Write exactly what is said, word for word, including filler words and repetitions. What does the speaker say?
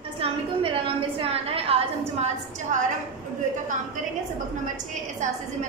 अस्सलाम वालेकुम, मेरा नाम मिस रेहाना है। आज हम जमात चहारम उर्दू का काम करेंगे। सबक नंबर छः, एहसास ज़िम्मेदारी।